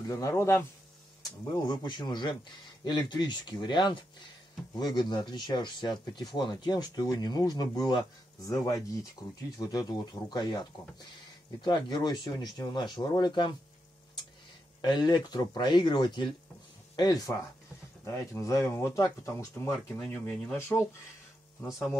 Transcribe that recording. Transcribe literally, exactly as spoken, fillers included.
Для народа был выпущен уже электрический вариант, выгодно отличавшийся от патефона тем, что его не нужно было заводить, крутить вот эту вот рукоятку. Итак, герой сегодняшнего нашего ролика — электропроигрыватель Эльфа. Давайте назовем его так, потому что марки на нем я не нашел. На самом